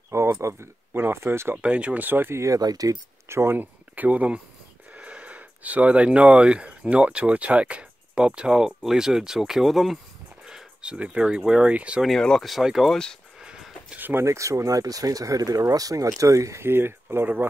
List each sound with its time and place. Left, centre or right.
0.4 s speech: right
1.6 s speech: right
2.3 s speech: right
3.3 s speech: right
3.5 s speech: right
12.0 s speech: centre
12.4 s speech: centre
12.9 s speech: centre
13.4 s music: centre
13.9 s speech: right
14.2 s speech: right
16.2 s speech: right
16.6 s speech: right